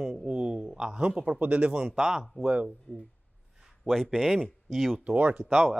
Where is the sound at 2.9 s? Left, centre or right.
Left.